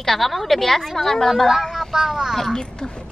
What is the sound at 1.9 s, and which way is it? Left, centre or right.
Speech, centre.